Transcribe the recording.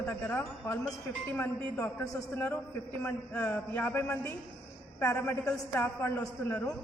దగ్గర ఆల్మోస్ట్ 50 మంది డాక్టర్స్ వస్తున్నారు, 50 మంది పారామెడికల్ స్టాఫ్ వాళ్ళు వస్తున్నారు.